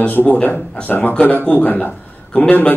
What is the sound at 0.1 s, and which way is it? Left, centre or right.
A man's voice, left.